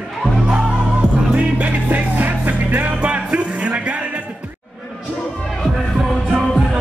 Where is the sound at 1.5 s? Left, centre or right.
Right.